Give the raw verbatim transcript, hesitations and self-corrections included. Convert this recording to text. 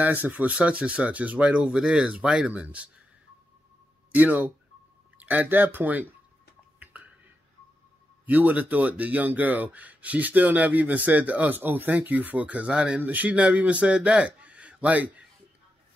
Asking for such and such. It's right over there. It's vitamins. You know, at that point, you would have thought the young girl, she still never even said to us, oh, thank you for, because I didn't, she never even said that. Like,